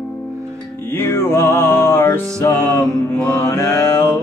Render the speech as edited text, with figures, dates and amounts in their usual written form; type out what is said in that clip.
You are someone else.